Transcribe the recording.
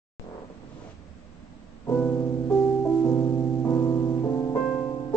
(no speech)